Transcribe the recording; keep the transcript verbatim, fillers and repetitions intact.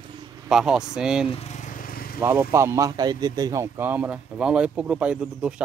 Pra Rossene. Valor pra marca aí de, de João Câmara. Valor aí pro grupo aí do, do, do.